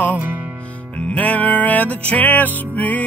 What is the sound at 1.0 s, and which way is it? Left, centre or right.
Music, left.